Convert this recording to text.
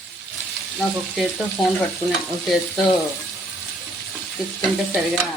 నాకు ఒక చేతితో ఫోన్ పట్టుకుని ఒక చేతితో తిప్పుతుంటే సరిగా.